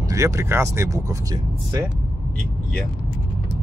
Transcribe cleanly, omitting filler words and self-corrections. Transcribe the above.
Две прекрасные буковки С и Е.